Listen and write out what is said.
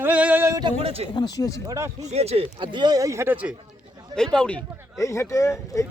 ওইটা করেছে, এখানে শুয়েছিল, শুয়েছে আর দিয়ে এই হেঁটেছে, এই পাউড়ি এই হেঁটে এই।